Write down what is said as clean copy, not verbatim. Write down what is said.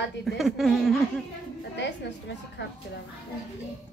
Տես, նստում ես քաղցր։